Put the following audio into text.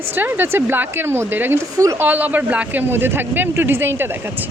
এটা হচ্ছে ব্ল্যাকের মধ্যে, এটা কিন্তু ফুল অল ওভার ব্ল্যাকের মধ্যে থাকবে। আমি একটু ডিজাইনটা দেখাচ্ছি।